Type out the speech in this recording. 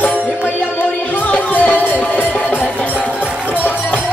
हे मैया मोरी हाथ ले।